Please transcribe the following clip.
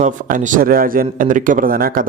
അനശ്വര രാജൻ എന്നൊക്കെ പ്രധാന.